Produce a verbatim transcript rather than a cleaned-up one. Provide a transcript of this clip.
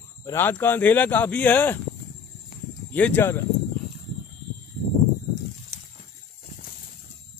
रात का अंधेरा काफी है, ये जा रहा।